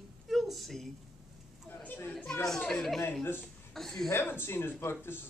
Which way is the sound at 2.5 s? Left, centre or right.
Centre.